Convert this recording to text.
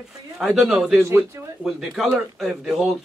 I don't know. Will the color of the whole.